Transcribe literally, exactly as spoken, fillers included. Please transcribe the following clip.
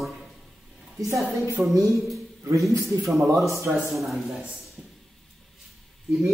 Market. This, I think, for me, relieves me from a lot of stress when I invest. It means